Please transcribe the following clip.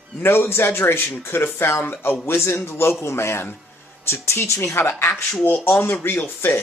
No exaggeration, could have found a wizened local man to teach me how to actual on the real fish.